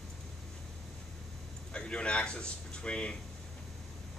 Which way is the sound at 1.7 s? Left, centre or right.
Centre.